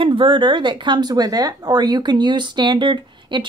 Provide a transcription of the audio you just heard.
Converter that comes with it, or you can use standard